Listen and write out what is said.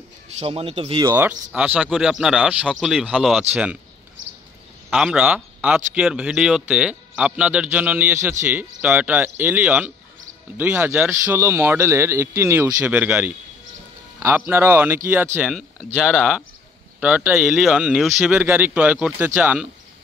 সম্মানিত ভিউয়ার্স, আশা করি আপনারা সকলেই ভালো আছেন। আমরা আজকের ভিডিওতে আপনাদের জন্য নিয়ে এসেছি টয়োটা এলিয়ন 2016 মডেলের একটি নিউ শেপের গাড়ি। আপনারা অনেকেই আছেন যারা Toyota Allion new শেপের গাড়ি ক্রয় করতে চান।